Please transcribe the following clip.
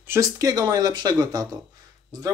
Wszystkiego najlepszego, tato.